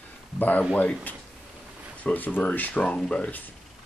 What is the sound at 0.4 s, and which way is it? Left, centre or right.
Speech, left.